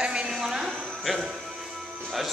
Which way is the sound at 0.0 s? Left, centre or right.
Centre.